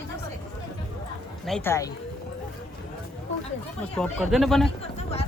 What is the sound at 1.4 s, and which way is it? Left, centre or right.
Speech, centre.